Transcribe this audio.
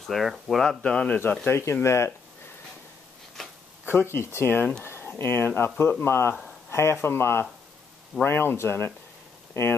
There. What I've done is I've taken that cookie tin and I put my half of my rounds in it, and